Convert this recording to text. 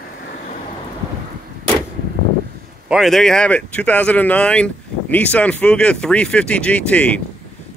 All right, there you have it, 2009 Nissan Fuga 350 GT.